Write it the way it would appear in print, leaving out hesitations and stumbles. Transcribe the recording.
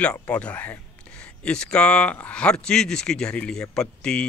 पौधा है। इसका हर चीज़ इसकी जहरीली है, पत्ती।